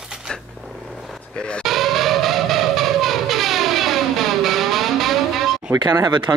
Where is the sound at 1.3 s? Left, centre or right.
Centre.